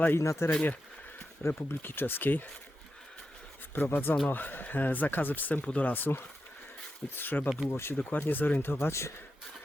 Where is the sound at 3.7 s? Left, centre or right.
Left.